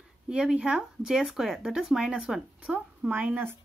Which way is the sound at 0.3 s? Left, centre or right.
Centre.